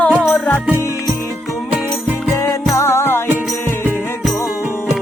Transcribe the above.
রাতি তুমি বিনে নাই রে গো।